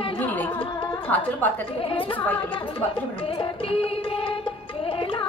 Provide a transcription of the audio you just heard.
ही नहीं रही थी। हाँ चलो बात करते करते मैं इसकी सफाई कर लेती हूँ, उसके बाद मुझे।